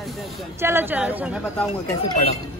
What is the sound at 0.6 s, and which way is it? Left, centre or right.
A woman's voice, centre.